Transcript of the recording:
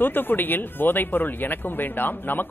தூத்துக்குடியில் போதைப்பொருள் எனக்கும் வேண்டாம் நமக்கும்.